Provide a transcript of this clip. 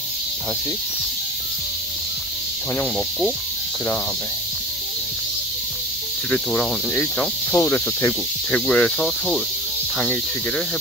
다시 저녁 먹고 그 다음에 집에 돌아오는 일정, 서울에서 대구, 대구에서 서울 당일치기를.